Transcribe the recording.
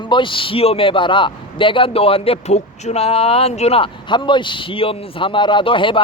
한번 시험해봐라. 내가 너한테 복 주나 안 주나 한번 시험 삼아라도 해봐.